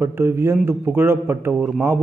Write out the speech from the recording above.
வியந்து புகழப்பட்ட ஒரு மாபெரும்.